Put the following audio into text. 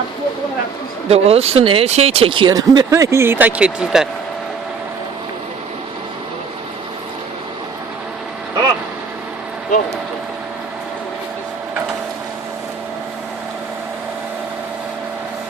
De olsun, her şeyi çekiyorum. İyi de kötüyü de. Tamam. Tamam.